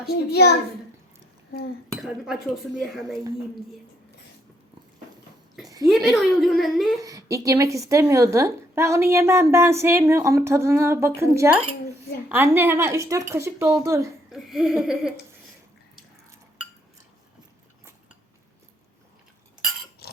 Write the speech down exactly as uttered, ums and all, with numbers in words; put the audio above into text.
Başka bir şey yemedim. Karnım aç olsun diye hemen yiyeyim diye. Niye beni oyalıyorsun anne? İlk yemek istemiyordun. Ben onu yemem, ben sevmiyorum ama tadına bakınca anne hemen üç dört kaşık doldur.